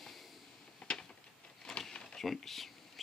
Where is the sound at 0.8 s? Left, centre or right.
Centre.